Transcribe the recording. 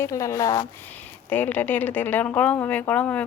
তেল ঢাললাম। তেলটা ঢেলে তেলটা এখন গরম হবে, গরম হবে।